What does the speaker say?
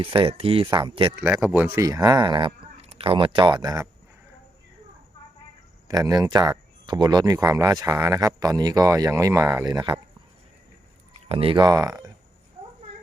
พิเศษที่ 37 และขบวน 45 นะครับ เข้ามาจอดนะครับ แต่เนื่องจากขบวนรถมีความล่าช้านะครับ ตอนนี้ก็ยังไม่มาเลยนะครับ ตอนนี้ก็